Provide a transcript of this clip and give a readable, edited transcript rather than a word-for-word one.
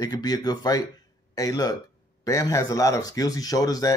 It could be a good fight. Hey, look, Bam has a lot of skills. He showed us that.